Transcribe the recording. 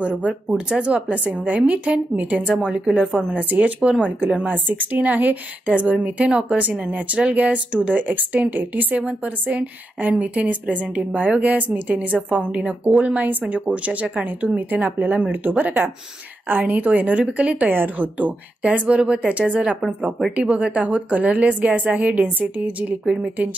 बरोबर पुढचा जो आपला संयुग आहे methane. मिथेनचा molecular formula CH4, molecular mass 16 आहे. त्याचबरोबर methane occurs in a natural gas to the extent 87% and methane is present in biogas. Methane is a found in a coal mines, म्हणजे कोळशाच्या खाणीतून मिथेन आपल्याला मिळतो बरं का, आणि तो एनरोबिकली तयार होतो. त्याचबरोबर त्याच्या जर आपण प्रॉपर्टी बघत आहोत, कलरलेस गॅस आहे, डेन्सिटी जी लिक्विड मिथेनची.